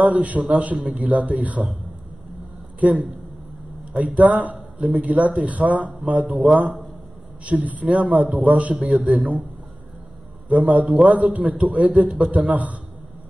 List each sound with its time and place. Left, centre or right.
0.0 s a man's voice: right
2.8 s a man's voice: right
6.2 s a man's voice: right
10.5 s a man's voice: right